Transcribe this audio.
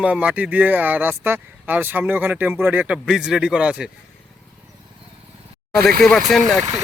মাটি দিয়ে রাস্তা, আর সামনে ওখানে টেম্পোরারি একটা ব্রিজ রেডি করা আছে। দেখতে পাচ্ছেন।